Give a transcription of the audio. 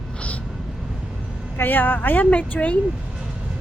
Kaya, ayan, may train.